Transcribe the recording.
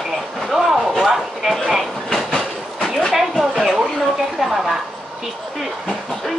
でドアをお開けください。御代田でお降りのお客様は切符、運